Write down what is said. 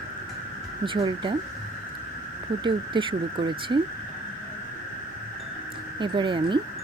ঝোলটা ফুটে উঠতে শুরু করেছে। এবারে আমি